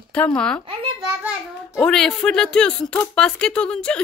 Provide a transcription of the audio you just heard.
Tamam. Anne baba. Oraya fırlatıyorsun. Top basket olunca.